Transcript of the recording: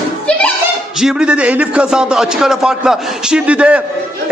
Cimri dedi, Elif kazandı açık ara farkla. Şimdi de